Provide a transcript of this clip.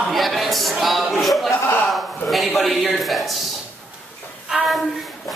The evidence, would you like to call anybody in your defense?